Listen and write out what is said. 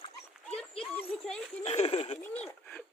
หยุดหยุดอยู่เฉยๆอยู่นิ่งๆอยู่นิ่งๆ